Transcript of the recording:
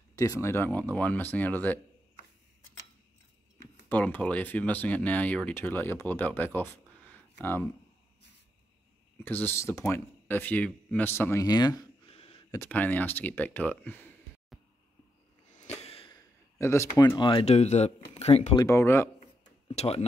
Definitely don't want the one missing out of that bottom pulley. If you're missing it now, you're already too late. You'll pull the belt back off. Because this is the point. If you miss something here, it's a pain in the ass to get back to it. At this point, I do the crank pulley bolt up, tighten